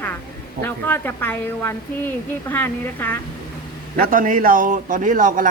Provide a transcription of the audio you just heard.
ค่ะ โอเค เราก็จะไปวันที่ 25 นี้นะคะ แล้วตอนนี้เรากำลัง